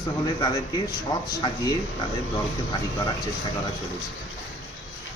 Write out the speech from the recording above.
হলে তাদেরকে সৎ সাজিয়ে তাদের দলকে ভারী করার চেষ্টা করা চলেছে।